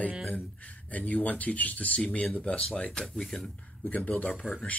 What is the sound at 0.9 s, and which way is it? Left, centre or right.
Speech, left.